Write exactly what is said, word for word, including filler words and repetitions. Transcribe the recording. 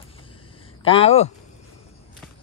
कहाँ हो?